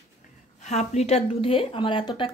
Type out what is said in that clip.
Half litre দুধে আমার এতটা।